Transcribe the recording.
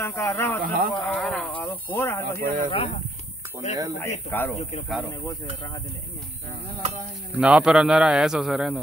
Cada raja, a 2 horas, algo así, la raja. Ay, es caro, Yo quiero poner un negocio de rajas de leña. No, pero no era eso, Sereno.